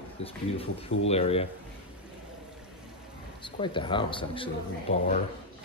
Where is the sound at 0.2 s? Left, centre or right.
Centre.